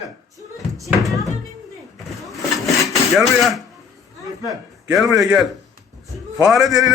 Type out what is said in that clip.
Şunu içeri al önümde. Gel buraya. Bekle. Gel buraya gel. Fare deliğine.